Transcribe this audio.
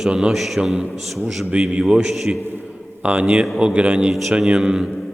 Nieskończonością służby i miłości, a nie ograniczeniem.